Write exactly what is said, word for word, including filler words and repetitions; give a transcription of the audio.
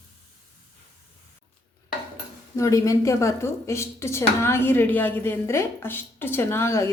ನೋಡಿ, ಮೆಂತ್ಯ ಬಾತು ಎಷ್ಟು ಚೆನ್ನಾಗಿ ರೆಡಿಯಾಗಿದೆ ಅಂದರೆ ಅಷ್ಟು ಚೆನ್ನಾಗಾಗಿದೆ.